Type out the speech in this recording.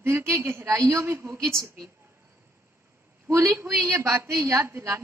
दिल के गहराइयों में होगी छिपी। भूली हुई ये बातें याद दिलाने।